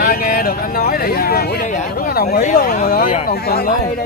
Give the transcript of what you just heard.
Nghe được anh nói thì rất là đồng ý luôn mọi người ơi, đồng tình luôn.